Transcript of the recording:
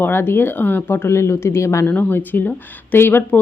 বড়া দিয়ে পটলের লতি দিয়ে বানানো হয়েছিল। তো এইবার।